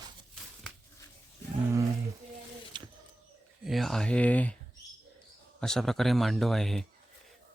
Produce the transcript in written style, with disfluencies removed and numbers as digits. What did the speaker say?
हे आहे अशा प्रकारे मांडव आहे.